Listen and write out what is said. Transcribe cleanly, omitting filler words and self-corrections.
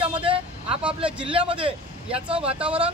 आपापल्या जिल्ह्यामध्ये याचं वातावरण.